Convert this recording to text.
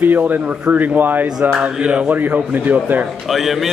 Field and recruiting wise, you know, what are you hoping to do up there? Yeah, me.